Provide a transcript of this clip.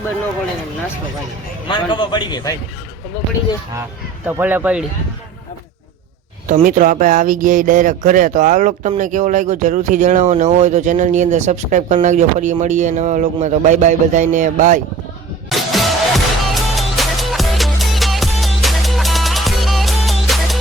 ખબર ન પડે ને નાસ્તો ભાઈ. મને ખબર પડી ગઈ ભાઈ. ખબર પડી ગઈ? હા. તો ભલે પડી. તો મિત્રો, આપણે આવી ગયા ડાયરેક્ટ ઘરે. તો આ વ્લોગ તમને કેવો લાગ્યો જરૂરથી જણાવો. ન હોય તો ચેનલની અંદર સબસ્ક્રાઈબ કરી નાખજો. ફરી મળીએ નવા વ્લોગમાં. તો બાય બાય બધાને, બાય.